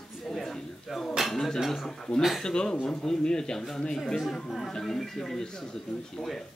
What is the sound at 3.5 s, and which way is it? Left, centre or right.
Speech, centre.